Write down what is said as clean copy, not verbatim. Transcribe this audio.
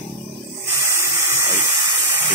はい。